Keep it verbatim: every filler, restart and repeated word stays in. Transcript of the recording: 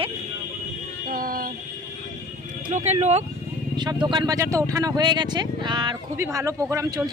তো লোকের লোক, সব দোকান বাজার তো ওঠানো হয়ে গেছে, আর খুবই ভালো প্রোগ্রাম চলছে।